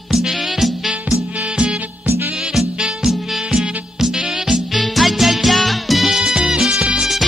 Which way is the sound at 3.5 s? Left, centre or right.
Centre.